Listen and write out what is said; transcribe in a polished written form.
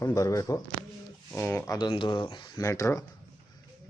ಬರಬೇಕು. ಅದೊಂದು ಮ್ಯಾಟ್ರು.